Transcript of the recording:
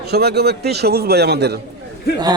সৌভাগ্য ব্যক্তি সবুজ ভাই আমাদের।